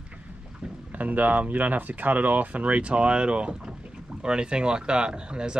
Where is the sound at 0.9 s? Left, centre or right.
Right.